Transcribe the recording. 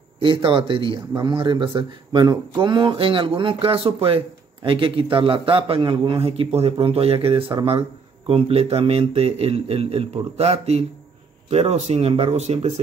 Esta batería. Vamos a reemplazar. Bueno, como en algunos casos, pues hay que quitar la tapa. En algunos equipos de pronto haya que desarmar completamente el portátil. Pero sin embargo siempre se